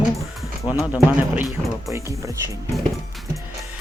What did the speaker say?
Вона до мене приїхала, по якій причині.